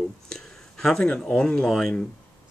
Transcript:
Having an online